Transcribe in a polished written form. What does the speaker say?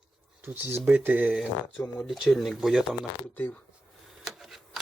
Тут збити на цьому лічильник, бо я там накрутив.